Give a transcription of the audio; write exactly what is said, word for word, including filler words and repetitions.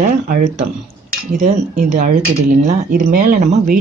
அழுத்தம், இதை இது அழுத்துது இல்லைங்களா, இது மேலே நம்ம வெயிட்.